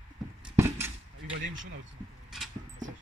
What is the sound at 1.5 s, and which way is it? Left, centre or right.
Speech, right.